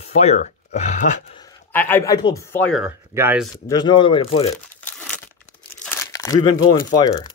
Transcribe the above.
Fire. I pulled fire, guys. There's no other way to put it. We've been pulling fire.